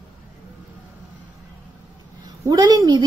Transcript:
உடலின் மீது